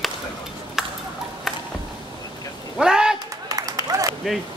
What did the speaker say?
ولد. ليه؟